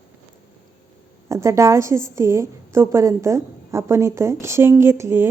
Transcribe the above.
आता डाळ शिजते तोपर्यंत आपण इथं शेंग घेतली आहे.